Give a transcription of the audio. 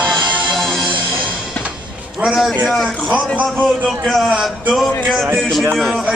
Voilà, eh bien, un grand bravo donc à nos cadets juniors.